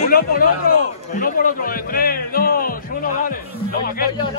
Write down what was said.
Uno por otro, de 3, 2, 1, dale. No, aquel.